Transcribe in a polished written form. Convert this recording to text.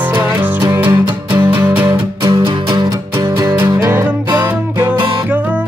Like sweet. And I'm gone, gone, gone.